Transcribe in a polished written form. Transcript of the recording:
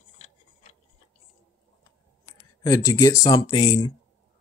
To get something.